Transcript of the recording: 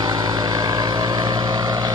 (no speech)